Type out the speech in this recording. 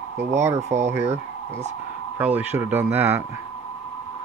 The waterfall here. Probably should have done that.